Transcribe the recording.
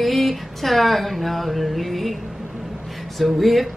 Eternally. So if